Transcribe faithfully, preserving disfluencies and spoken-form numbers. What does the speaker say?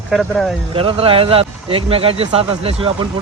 करत राहायचं. करत राहायचा. एकमेकाची साथ असल्याशिवाय आपण पुढे.